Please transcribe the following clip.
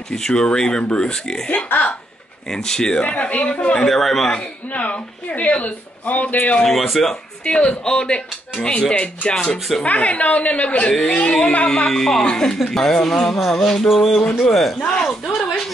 Get you a Raven brewski. Get up. And chill. Ain't that right, Mom? No. Steelers all day, all You want to sip? Steelers all day. Ain't that dumb? Sip, If I had known them, it would have threw them out my car. Hell no, let them do it. We do it. No, do it away from